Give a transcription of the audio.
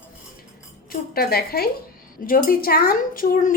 চুরটা দেখাই। যদি চান চুর।